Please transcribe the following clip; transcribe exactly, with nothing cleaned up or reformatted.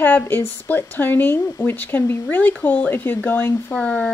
Tab is split toning, which can be really cool if you're going for